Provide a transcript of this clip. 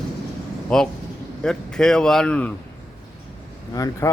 6 SK1 งานเข้า